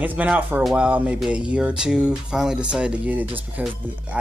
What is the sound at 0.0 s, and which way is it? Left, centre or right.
Speech, centre.